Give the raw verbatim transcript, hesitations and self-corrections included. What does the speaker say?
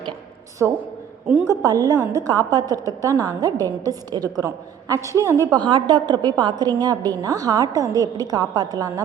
So உங்கள் பல்லை வந்து காப்பாற்றுறதுக்கு தான் நாங்கள் டென்டிஸ்ட் இருக்கிறோம். ஆக்சுவலி வந்து இப்போ ஹார்ட் டாக்டரை போய் பார்க்குறீங்க அப்படின்னா ஹார்ட்டை வந்து எப்படி காப்பாற்றலாம் தான்.